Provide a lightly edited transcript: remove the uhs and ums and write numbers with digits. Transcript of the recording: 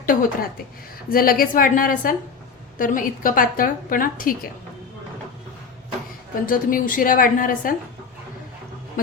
होत राहते. जर लगेच वाढणार असाल तर मग इतकं पातळपणा ठीक आहे, पण जर तुम्ही उशिरा वाढणार असाल.